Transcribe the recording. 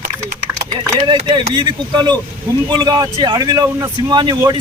ఏదైతే వీధి కుక్కలు గుంపులుగా వచ్చి అడవిలో ఉన్న సింహాన్ని ఓడి.